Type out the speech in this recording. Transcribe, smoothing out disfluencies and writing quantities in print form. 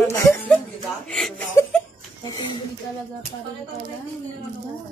Katunggoy talaga pa rin pala. Iba.